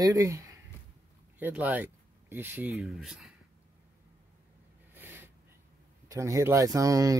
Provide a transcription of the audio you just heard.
Duty headlight issues. Turn the headlights on,